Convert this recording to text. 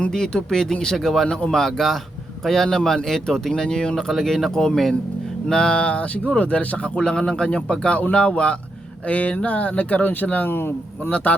Hindi ito pwedeng isagawa ng umaga. Kaya naman eto, tingnan niyo yung nakalagay na comment na siguro dahil sa kakulangan ng kanyang pagkaunawa eh na nagkaroon siya ng.